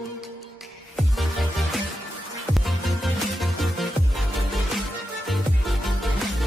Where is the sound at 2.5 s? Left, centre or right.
Centre.